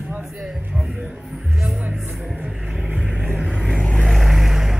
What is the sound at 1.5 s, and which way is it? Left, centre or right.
Music, centre.